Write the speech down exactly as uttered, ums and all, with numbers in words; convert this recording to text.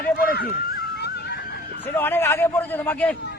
আগে পড়েছে, সেটা অনেক আগে পড়েছে তোমাকে।